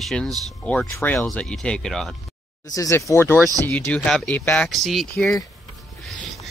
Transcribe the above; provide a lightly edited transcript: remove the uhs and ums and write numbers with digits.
Or trails that you take it on. This is a four-door, so you do have a back seat here.